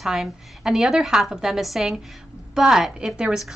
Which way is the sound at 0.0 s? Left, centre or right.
Centre.